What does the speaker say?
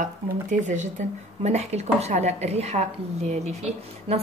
ممتازة جدا، وما نحكي لكمش على الريحة اللي فيه.